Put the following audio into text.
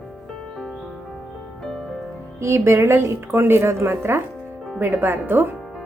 ಈ ಬೆರಳಲ್ಲಿ ಇಟ್ಕೊಂಡಿರೋದು ಮಾತ್ರ ಬಿಡಬಾರ್ದು.